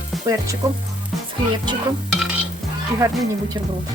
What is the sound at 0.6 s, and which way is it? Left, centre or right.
Speech, centre.